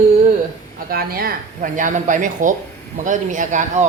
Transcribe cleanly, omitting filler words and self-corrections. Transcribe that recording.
คืออาการเนี้ยสัญญาณมันไปไม่ครบ มันก็จะมีอาการออก